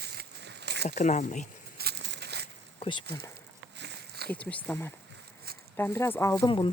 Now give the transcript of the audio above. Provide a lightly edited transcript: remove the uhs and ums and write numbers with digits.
Sakın almayın. Kuşburnu. Geçmiş zaman. Ben biraz aldım bunu.